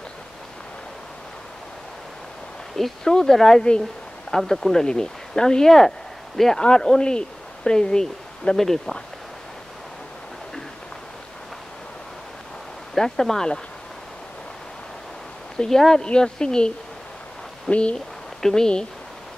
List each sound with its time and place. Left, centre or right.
2.7 s speech: centre
12.9 s speech: centre
15.5 s speech: centre
17.9 s speech: centre